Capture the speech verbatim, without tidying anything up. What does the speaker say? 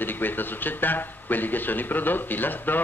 Di questa società, quelli che sono i prodotti, la storia.